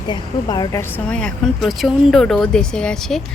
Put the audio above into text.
দেখো 12টার সময় এখন প্রচণ্ড রোদ এসে গেছে।